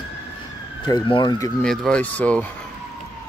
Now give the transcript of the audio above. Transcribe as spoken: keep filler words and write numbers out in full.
Craig Moran giving me advice, so.